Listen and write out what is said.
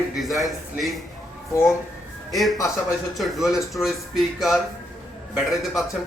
Design, slim phone. এর পাশাপাশি হচ্ছে dual storage speaker, ব্যাটারিতে পাচ্ছেন।